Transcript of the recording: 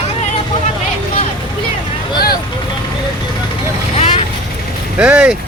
ఏయ్.